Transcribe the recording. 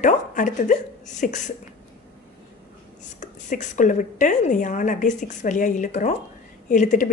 அடுத்தது 6 6க்குள்ளே விட்டு இந்த யானை அப்படியே 6 வழியாக இழுக்கிறோம். இழுத்துட்டு.